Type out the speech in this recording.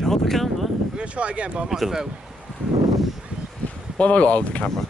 Hold the camera. I'm going to try it again, but I might fail. Why have I got to hold the camera?